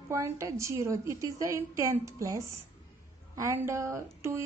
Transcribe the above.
0.0, it is the in 10th place, and 2.